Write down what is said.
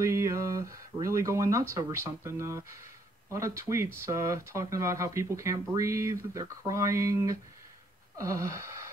Really going nuts over something. A lot of tweets talking about how people can't breathe, they're crying.